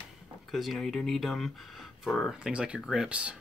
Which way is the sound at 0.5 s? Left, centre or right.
Centre.